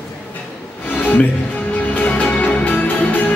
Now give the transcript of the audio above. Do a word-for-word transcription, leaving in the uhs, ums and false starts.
Me.